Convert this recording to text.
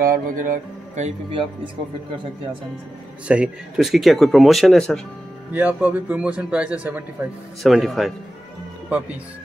Car वगैरह कहीं पे भी आप इसको फिट कर सकते हैं आसानी से। सही। तो इसकी क्या कोई प्रमोशन है सर? ये आपको अभी प्रमोशन प्राइस है 75 75 पर पीस।